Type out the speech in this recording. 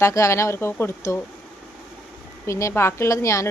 അങ്ങനെ അവർക്കൊക്കെ കൊടുത്തു. പിന്നെ ബാക്കിയുള്ളത് ഞാൻ.